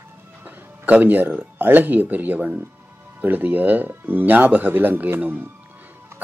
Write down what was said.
கவிஞர் அழகிய பெரியவன் எழுதிய ஞாபக விலங்கு எனும்.